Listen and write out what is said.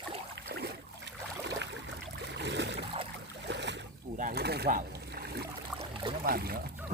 ปูด่างนี่ต้องฝ่าว เนื้อบ้านเนื้อ